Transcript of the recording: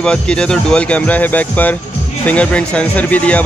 बात की जाए तो डुअल कैमरा है बैक पर, फिंगरप्रिंट सेंसर भी दिया।